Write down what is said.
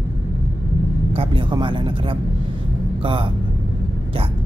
ครับเลี้ยวเข้ามาแล้วนะครับ ก็ จะ